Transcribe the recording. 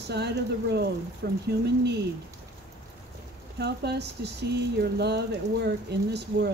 Side of the road from human need. Help us to see your love at work in this world.